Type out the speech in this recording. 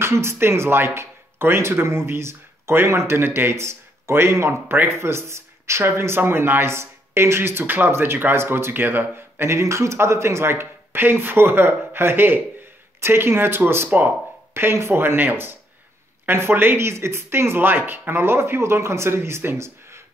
Includes things like going to the movies, going on dinner dates, going on breakfasts, traveling somewhere nice, entries to clubs that you guys go together. And it includes other things like paying for her hair, taking her to a spa, paying for her nails. And for ladies, it's things like, and a lot of people don't consider these things,